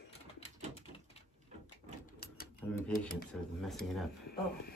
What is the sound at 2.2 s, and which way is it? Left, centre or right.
Typewriter, left.